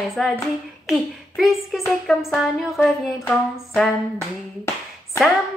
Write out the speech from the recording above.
A dit, puisque c'est comme ça, nous reviendrons samedi. Samedi.